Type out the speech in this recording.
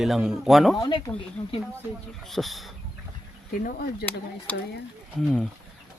Ilang kuano? Mao na kung giingon nimo, Sir Jake. Sus. Tinuod jud ang istorya.